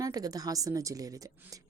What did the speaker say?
ಕರ್ನಾಟಕದ ಹಾಸನ ಜಿಲ್ಲೆಯಲ್ಲಿದೆ.